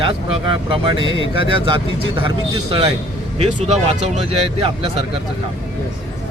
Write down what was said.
त्याचप्रमाणे एखाद्या जातीची धार्मिक जी स्थळं आहेत हे सुद्धा वाचवणं जे आहे ते आपल्या सरकारचं काम आहे.